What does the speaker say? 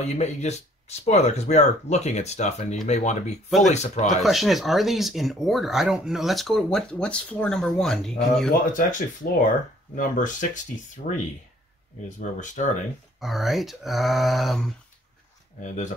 You may just spoiler, because we are looking at stuff, and you may want to be fully surprised. The question is, are these in order? I don't know. Let's go to what's floor number 1? Well, it's actually floor number 63 is where we're starting. All right. And there's a